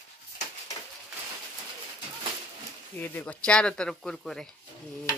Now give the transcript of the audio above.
ये देखो चारों तरफ कुरकुरे। ये।